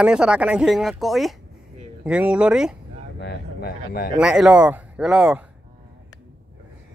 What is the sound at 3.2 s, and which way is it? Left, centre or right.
Speech, left.